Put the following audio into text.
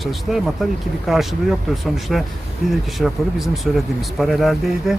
Çalıştılar ama tabii ki bir karşılığı yoktur. Sonuçta bilirkişi raporu bizim söylediğimiz paraleldeydi.